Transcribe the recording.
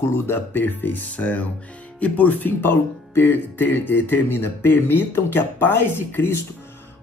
Da perfeição. E por fim, Paulo termina: permitam que a paz de Cristo